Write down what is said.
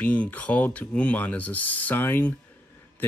Being called to Uman is a sign that